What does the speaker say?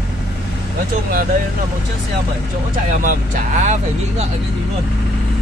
Nói chung là đây là một chiếc xe 7 chỗ chạy ầm ầm, chả phải nghĩ ngợi cái gì luôn.